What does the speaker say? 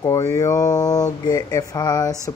Koyo GFH.